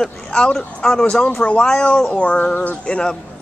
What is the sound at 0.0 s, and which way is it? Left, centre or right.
Speech, centre.